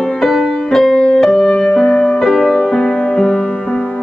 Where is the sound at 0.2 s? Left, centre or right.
Centre.